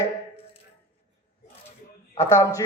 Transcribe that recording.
आता आमची.